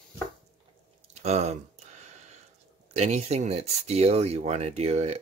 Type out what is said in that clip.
Anything that's steel, you want to do it